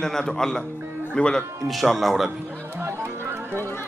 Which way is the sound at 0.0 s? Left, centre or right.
Centre.